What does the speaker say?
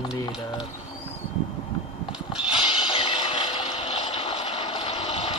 Leaders.